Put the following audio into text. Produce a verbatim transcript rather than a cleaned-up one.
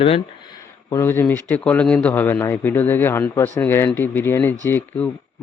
কোনো কিছু মিস্টেক করলে কিন্তু হবে না। এই ভিডিও দেখে hundred percent guarantee biryani যে কেউ।